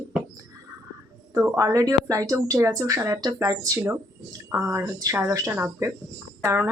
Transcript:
তো অলরেডি ও ফ্লাইটে উঠে গেছে, ও 8:30 ফ্লাইট ছিল, আর হচ্ছে 10:30 নামবে। কারণ।